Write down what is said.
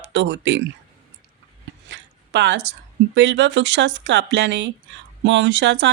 होते. 5. बिल्ववृक्षास कापल्याने वंशाचा.